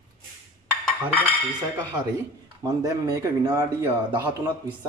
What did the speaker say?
හරි, දැන් පීසා එක හරි. මං දැන් මේක විනාඩි 13ත් 20.